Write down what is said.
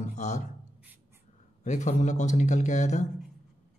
Are. और एक formula कौन सा निकल के आया था?